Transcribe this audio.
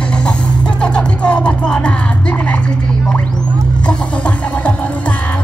दुष्ट शक्तिको बचपना तिमीलाई सृष्टि बनेको। सशस्त्र ताण्डव डमरू।